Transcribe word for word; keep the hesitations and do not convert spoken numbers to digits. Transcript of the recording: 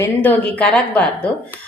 ಬೆಂದೋಗಿ ಕರಗಬಾರ್ದು.